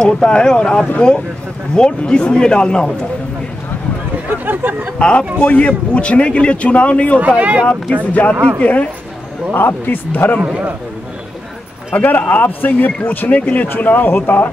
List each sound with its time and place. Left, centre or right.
0.0 s a man's voice: centre
4.3 s speech: right
4.9 s a man's voice: left
7.2 s speech: right
7.6 s a man's voice: left
9.5 s speech: left
11.9 s speech: left